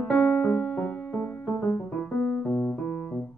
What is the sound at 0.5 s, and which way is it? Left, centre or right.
Music, centre.